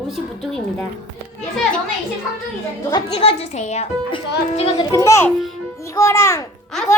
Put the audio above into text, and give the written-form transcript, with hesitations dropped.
55쪽입니다. 예서야, 너네 23쪽이잖아. 누가 찍어주세요. 저 찍어드릴게요. 근데 이거랑.